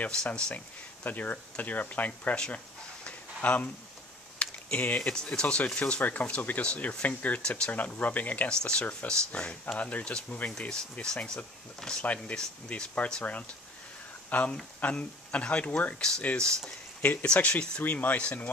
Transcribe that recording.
Of sensing that you're applying pressure. It's also, it feels very comfortable because your fingertips are not rubbing against the surface. Right. They're just moving these things, sliding these parts around. And how it works is it's actually three mice in one.